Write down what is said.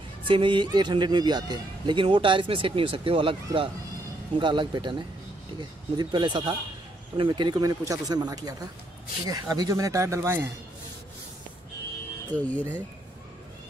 Same ये 800 में भी आते हैं, लेकिन वो टायर इसमें सेट नहीं हो सकते, वो अलग पूरा उनका अलग पैटर्न है, ठीक है। मुझे भी पहले ऐसा था, अपने मैकेनिक को मैंने पूछा तो उसने मना किया था, ठीक है। अभी जो मैंने टायर डलवाए हैं तो ये रहे।